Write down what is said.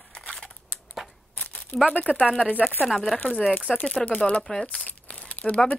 בא בקטן, אריזה קטנה, בדרך כלל זה קצת יותר גדול הפרץ, ובא.